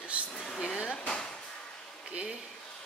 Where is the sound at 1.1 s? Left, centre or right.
Centre.